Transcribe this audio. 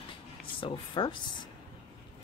So first,